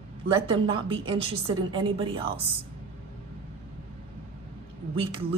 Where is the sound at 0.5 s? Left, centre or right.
Centre.